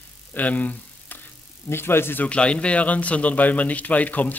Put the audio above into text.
Nicht, weil sie so klein wären, sondern weil man nicht weit kommt.